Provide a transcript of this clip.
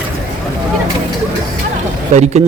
Tarikanji.